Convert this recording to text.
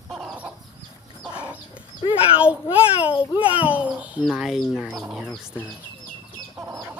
ណៃណៃណៃ ណៃណៃ rooster.